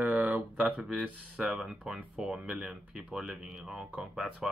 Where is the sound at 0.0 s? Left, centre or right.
Right.